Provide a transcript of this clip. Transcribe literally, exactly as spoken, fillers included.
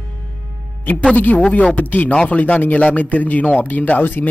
இப்போதைக்கு ஓவியாவை பற்றி நான் சொல்லி தான் நீங்கள் எல்லாருமே தெரிஞ்சுக்கணும் அப்படின்ற அவசியமே.